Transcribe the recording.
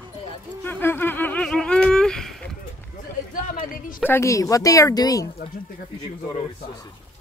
자기, what they are doing? Eating toro with sausage.